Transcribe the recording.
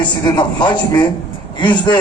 Hacmi yüzde.